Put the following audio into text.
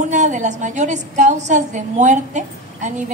Una de las mayores causas de muerte a nivel